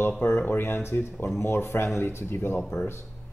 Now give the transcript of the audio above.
Developer oriented or more friendly to developers.